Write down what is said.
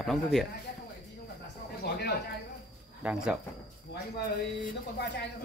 Lắm quý vị ạ. Đang rộng.